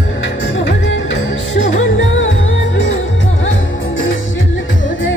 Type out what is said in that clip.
ওরে সোনা রূপা মিশেল করে।